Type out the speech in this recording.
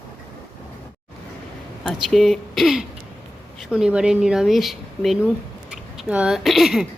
আজকে শনিবারের নিরামিষ মেনু।